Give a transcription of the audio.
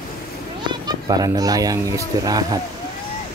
Para nelayan istirahat.